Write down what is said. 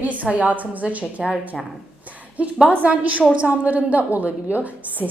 Biz hayatımıza çekerken, hiç bazen iş ortamlarında olabiliyor.